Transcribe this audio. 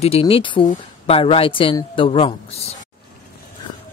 Do the needful by righting the wrongs.